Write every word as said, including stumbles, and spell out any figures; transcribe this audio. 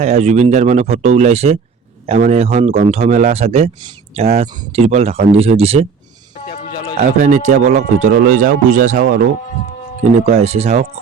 এয়া জুবিনদাৰ মানে ফটো ওলাইছে। এয়া মানে এখন গ্ৰন্থমেলা চাগে, এয়া ত্ৰিপল ঢাকন দি থৈ দিছে। আৰু ফ্ৰেণ্ড, এতিয়া বলক ভিতৰলৈ যাওঁ, পূজা চাওঁ আৰু কেনেকুৱা হৈছে চাওক।